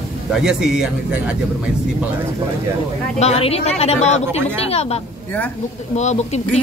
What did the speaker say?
Itu aja sih yang saya aja bermain simpel aja. Bang, hari ini ada bawa bukti-bukti nggak, Bang? Ya. Bawa bukti-bukti.